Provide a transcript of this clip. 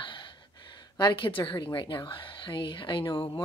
A lot of kids are hurting right now. I know more.